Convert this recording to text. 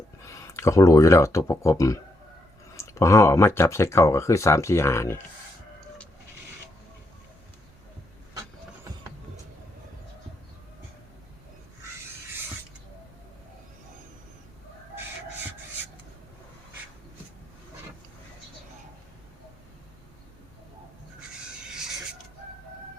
ก็รู้อยู่แล้วตัวประกบ พอเฮาเอามาจับใส่เก้าก็คือ3 4 5นี่